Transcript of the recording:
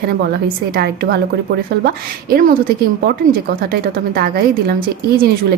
এখানে বলা হয়েছে, এটা আরেকটু ভালো করে পড়ে ফেলবা। এর মধ্যে থেকে ইম্পর্টেন্ট যে কথাটা, এটা তো আমি দাগাই দিলাম যে এই জিনিসগুলো।